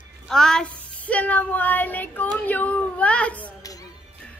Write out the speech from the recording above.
Assalamualaikum viewers.